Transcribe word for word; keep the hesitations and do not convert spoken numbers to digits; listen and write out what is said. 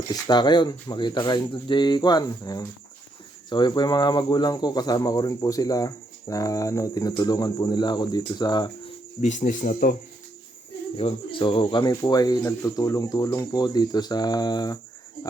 Artista kayo, makita kayo J. Kwan. Ayun. So yun po yung mga magulang ko, kasama ko rin po sila na ano, tinutulungan po nila ako dito sa business na to. Yun. So kami po ay nagtutulong-tulong po dito sa.